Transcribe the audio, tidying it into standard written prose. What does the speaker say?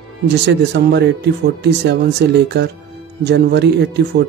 जिसे दिसंबर 1847 से लेकर जनवरी 1848।